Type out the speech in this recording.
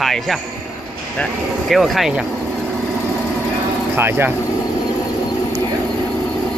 卡一下，来给我看一下，卡一下。